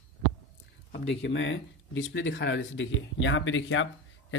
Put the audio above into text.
अब देखिए मैं डिस्प्ले दिखा रहा हूँ, जैसे देखिए यहाँ पे देखिए आप।